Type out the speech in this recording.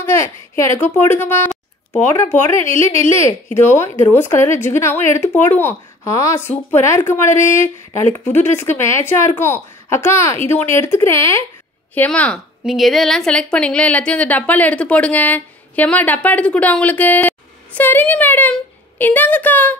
எனக்கும் போடுங்கம்மா. போடுறேன் போடுறேன், நில்லு நில்லு. இதோ இந்த ரோஸ் கலர் ஜிகுனாவும் எடுத்து போடுவோம். ஆ சூப்பரா இருக்கு மலரு, நாளைக்கு புது ட்ரெஸ்ஸுக்கு மேட்சா இருக்கும். அக்கா இது ஒன்று எடுத்துக்கிறேன். ஏமா நீங்க எதெல்லாம் செலக்ட் பண்ணீங்களோ எல்லாத்தையும் அந்த டப்பால எடுத்து போடுங்க. ஏமா டப்பா எடுத்து கொடு அவங்களுக்கு. சரிங்க மேடம், இந்தாங்கக்கா.